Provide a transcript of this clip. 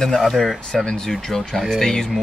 Than the other 7 Zoo drill tracks. They use more.